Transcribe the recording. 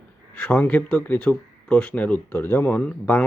সংক্ষিপ্ত কিছু প্রশ্নের উত্তর, যেমন বাংলা।